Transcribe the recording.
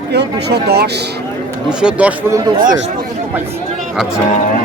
কেউ 210। 210 পর্যন্ত উঠছে। 10 পর্যন্ত পাইছে। আচ্ছা।